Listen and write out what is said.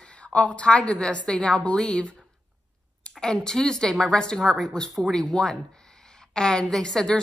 All tied to this, they now believe. And Tuesday, my resting heart rate was 41. And they said there's